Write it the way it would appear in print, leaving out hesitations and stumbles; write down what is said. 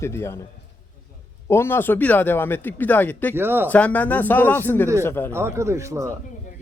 Dedi yani. Ondan sonra bir daha devam ettik, bir daha gittik. Ya Sen benden bunda sağlamsın dedi bu şimdi sefer yani. Arkadaşlar.